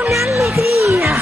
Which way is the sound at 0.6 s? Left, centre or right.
Right.